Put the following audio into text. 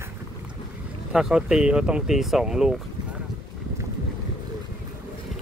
ถ้าเขาตีเขาต้องตีสองลูก